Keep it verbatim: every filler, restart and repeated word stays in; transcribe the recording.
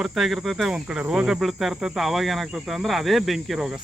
ಕೊರತೆ ಆಗಿರ್ತೈತೆ, ಒಂದ್ ಕಡೆ ರೋಗ ಬೀಳ್ತಾ ಇರ್ತೈತೆ. ಅವಾಗ ಏನಾಗ್ತೈತೆ ಅಂದ್ರೆ ಅದೇ ಬೆಂಕಿ ರೋಗ.